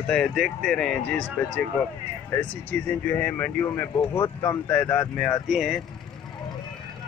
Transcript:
है। देखते रहें जी इस बच्चे को। ऐसी चीज़ें जो है मंडियों में बहुत कम तादाद में आती हैं।